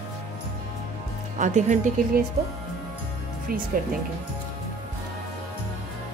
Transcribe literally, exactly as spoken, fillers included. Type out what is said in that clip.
आधे घंटे के लिए इसको फ्रीज़ कर देंगे।